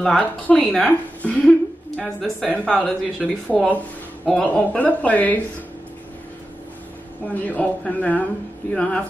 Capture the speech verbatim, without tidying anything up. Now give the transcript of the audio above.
A lot cleaner, as the setting powders usually fall all over the place when you open them. You don't have